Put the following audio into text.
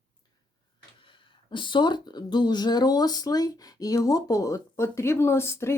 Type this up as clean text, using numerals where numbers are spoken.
Сорт дуже рослий, і його потрібно стригти.